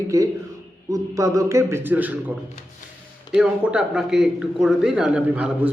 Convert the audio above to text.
উৎপাদকে বিশ্লেষণ করো। এই অঙ্কটা আপনাকে একটু করে দিই, নাহলে আপনি ভালো বুঝবেন।